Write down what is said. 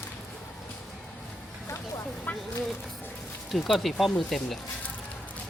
ถือก่อนสิพ่อมือเต็มเลย